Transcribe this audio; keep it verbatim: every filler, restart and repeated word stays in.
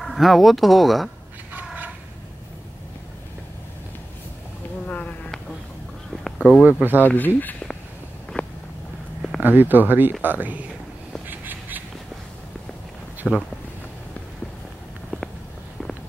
हाँ वो तो होगा। कौवे प्रसाद जी, अभी तो हरी आ रही है। चलो।